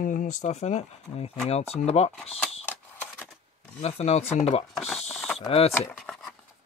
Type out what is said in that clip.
And stuff in it. Anything else in the box? Nothing else in the box. That's it.